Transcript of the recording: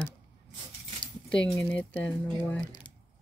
Thing in it, I don't know why.